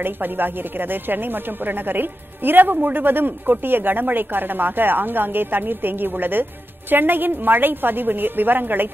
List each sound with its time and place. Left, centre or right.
0.0 s a woman's voice: right